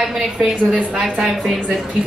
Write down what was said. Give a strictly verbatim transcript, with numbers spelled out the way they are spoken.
Minute friends or those lifetime friends that people.